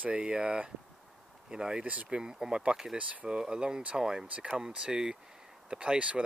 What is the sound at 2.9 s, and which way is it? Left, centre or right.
Speech, right.